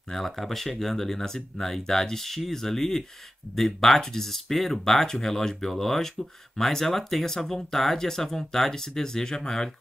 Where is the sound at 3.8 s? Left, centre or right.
Centre.